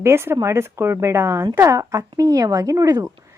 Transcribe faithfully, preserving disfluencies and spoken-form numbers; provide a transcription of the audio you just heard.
ಬೇಸರ ಮಾಡಿಸಿಕೊಳ್ಬೇಡ ಅಂತ ಆತ್ಮೀಯವಾಗಿ ನುಡಿದವು.